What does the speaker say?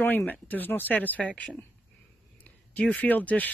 Enjoyment. There's no satisfaction. Do you feel